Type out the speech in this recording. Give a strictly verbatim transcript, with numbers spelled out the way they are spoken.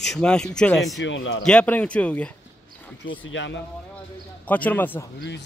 Mana shu uchalasi. Chempionlari. Gapiring uchoviga. Uchosigami? Qochirmasa. Bir yuz.